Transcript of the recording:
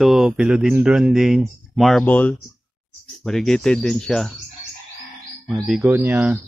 Ito, philodendron din, marble. Variegated din siya. Mga begonia.